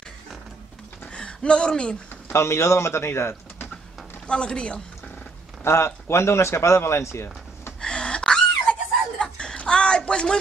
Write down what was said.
No dormir. El millor de la maternitat. L'alegria. Quando una escapada a València? Ah, la Cassandra! Ay, pues muy.